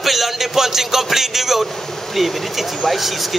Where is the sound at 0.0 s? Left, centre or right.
Centre.